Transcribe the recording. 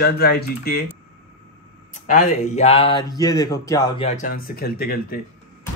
चल रहा है GTA। अरे यार ये देखो क्या हो गया अचानक से खेलते खेलते।